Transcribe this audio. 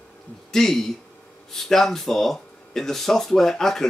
D stands for, in the software acronym.